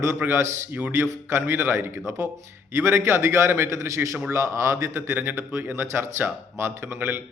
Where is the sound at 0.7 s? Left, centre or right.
Right.